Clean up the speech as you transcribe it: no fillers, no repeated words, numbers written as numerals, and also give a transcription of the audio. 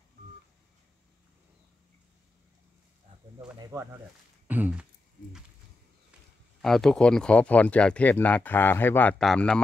เพิ่นก็วันไหนพรเฮาเด้อ เอาทุกคนขอพรจากเทพนาคาให้ว่าตามนะ